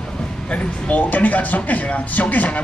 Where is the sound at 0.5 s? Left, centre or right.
Left.